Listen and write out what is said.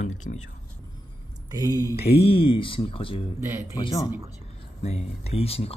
느낌이죠. 데이. 데이 스니커즈. 네, 데이 거죠? 스니커즈. 네, 데이 스니커.